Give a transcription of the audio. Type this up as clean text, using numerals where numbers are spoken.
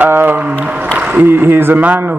He is a man.